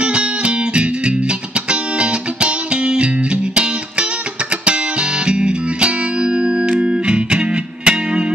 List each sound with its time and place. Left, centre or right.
1.7 s music: right
5.2 s music: right